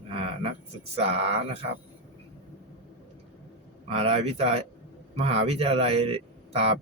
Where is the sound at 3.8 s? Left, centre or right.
Right.